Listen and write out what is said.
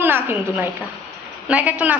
না কিন্তু নায়িকা, নায়িকা একটু না।